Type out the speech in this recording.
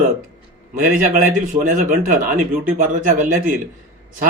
महिलेच्या गळ्यातील सोन्याचं गंठण आणि ब्युटी पार्लरच्या गल्ल्यातील 6.